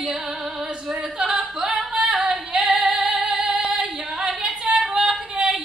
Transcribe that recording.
Жито половее, ветерок веет.